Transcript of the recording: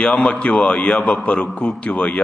قیامه کې وه، یا به په رکوع کې وه، یا.